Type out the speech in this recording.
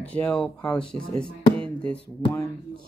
Gel polishes is in this one.